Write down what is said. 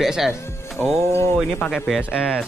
BSS. Oh, ini pakai BSS.